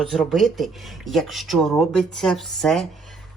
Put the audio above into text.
Зробити, якщо робиться все.